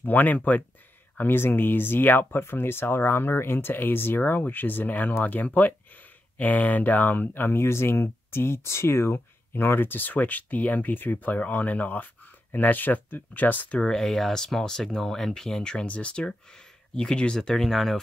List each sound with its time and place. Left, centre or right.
0.0 s speech: left
13.8 s speech: centre